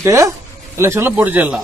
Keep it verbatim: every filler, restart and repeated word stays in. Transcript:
Election లో పోటీ చేయాల.